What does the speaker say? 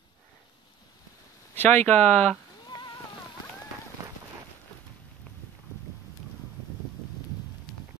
下一个。